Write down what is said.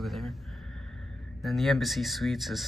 Over there. Then the Embassy Suites is